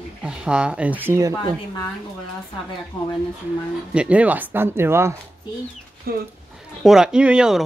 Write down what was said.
Ajá, es cierto. De mango, ¿verdad? Saber cómo venden su mango. Y hay bastante, va. Sí. Por aquí veía.